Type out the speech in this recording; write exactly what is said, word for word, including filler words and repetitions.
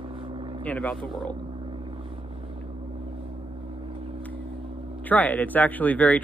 and about the world. Try it. It's actually very